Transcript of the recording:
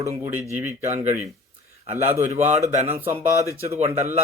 കൂടി ജീവിക്കാൻ കഴിയും. അല്ലാതെ ഒരുപാട് ധനം സമ്പാദിച്ചത് കൊണ്ടല്ല.